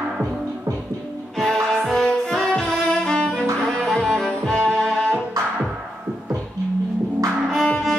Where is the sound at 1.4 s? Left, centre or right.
Centre.